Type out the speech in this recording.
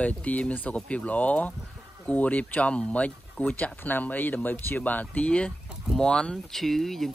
ឲ្យទាមានសុខភាពល្អគួររៀបចំមិនគួរចាក់ថ្នាំអីដើម្បីព្យាបាលទាមាន់ឈឺយើង។